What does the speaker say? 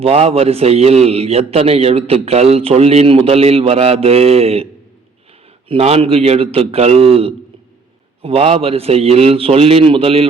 வா வரிசையில் எத்தனை எழுத்துக்கள் சொல்லின் முதலில் வராது? 4 எழுத்துக்கள். வா வரிசையில் சொல்லின் முதலில்.